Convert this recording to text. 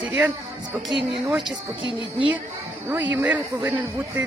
Сирен, спокійні ночі, спокійні дні. Ну і мир повинен бути.